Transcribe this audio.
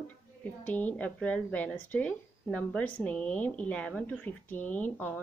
15 April Wednesday. Numbers name 11 to 15 on.